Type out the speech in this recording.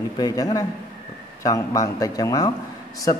នេះពេកអញ្ចឹងណាចង់បើកបន្តិចអញ្ចឹងមក។